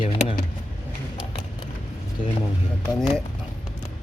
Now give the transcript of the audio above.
ข้างหน้า จะได้มองเห็น ตอนนี้